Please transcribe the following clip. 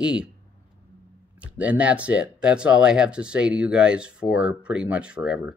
And that's it. That's all I have to say to you guys for pretty much forever.